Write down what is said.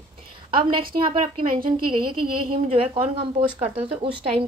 अब नेक्स्ट यहाँ पर आपकी मेंशन की गई है कि ये हिम जो है कौन कंपोज करता था, तो उस टाइम।